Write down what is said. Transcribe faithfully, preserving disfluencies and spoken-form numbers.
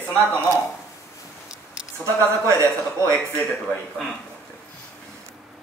その後の外風声でやったとこを X-rated がいいかなと思って。